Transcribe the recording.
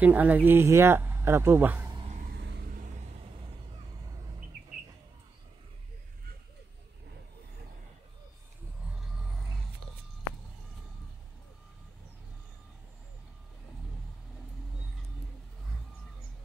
الذي هي رطوبة.